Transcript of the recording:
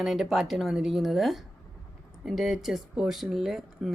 അതിന്റെ പാറ്റേൺ വന്നിരിക്കുന്നത്. അതിന്റെ ചെസ്റ്റ് പോർഷനിൽ.